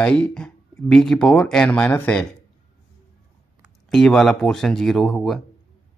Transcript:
B की power N minus L, ये वाला पोर्शन जीरो हुआ।